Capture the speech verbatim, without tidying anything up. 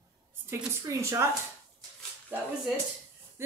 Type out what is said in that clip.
Let's take a screenshot. That was it.